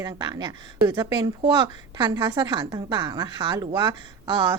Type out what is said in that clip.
ต่างๆเนี่ยหรือจะเป็นพวกทัณฑสถานต่างๆนะคะ หรือว่า